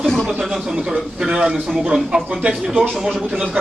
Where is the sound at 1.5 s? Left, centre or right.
Centre.